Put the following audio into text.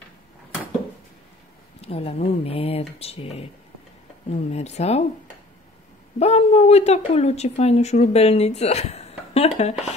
Ăla nu merge. Nu merge, sau? Ba, mă uit acolo ce faină șurubelniță.